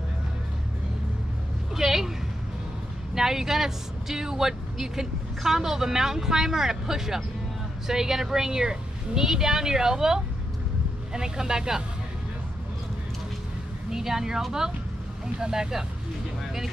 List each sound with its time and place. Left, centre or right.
1.8 s a woman's voice: centre
3.2 s speech: centre
13.9 s speech: centre